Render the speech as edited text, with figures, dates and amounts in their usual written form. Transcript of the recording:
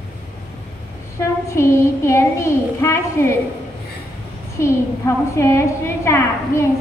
升旗典礼开始，请同学师长面。